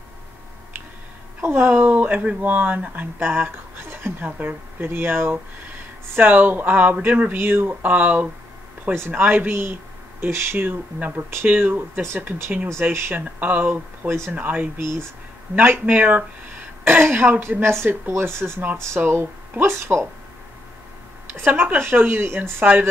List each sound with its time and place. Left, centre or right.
1.4 s speech: right
14.8 s speech: right
15.5 s speech: right
21.3 s speech: right